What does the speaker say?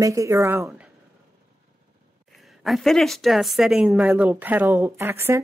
Make it your own. I finished setting my little petal accent.